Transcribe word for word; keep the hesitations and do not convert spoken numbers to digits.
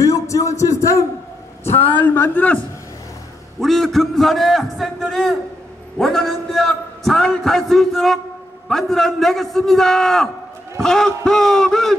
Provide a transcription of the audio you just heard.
교육 지원 시스템 잘 만들어서 우리 금산의 학생들이 원하는 대학 잘 갈 수 있도록 만들어내겠습니다. 박범인!